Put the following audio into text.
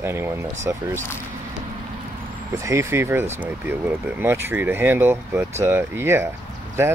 Anyone that suffers with Hayfever, this might be a little bit much for you to handle, but yeah, that